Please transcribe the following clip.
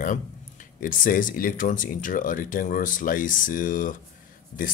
It says electrons enter a rectangular slice this.